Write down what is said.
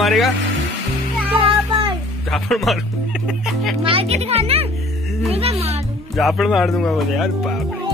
मारेगा? झापड़ मार। मार के दिखाना। नहीं मैं मार दूंगा। झापड़ मार दूंगा बोले यार, बाप रे।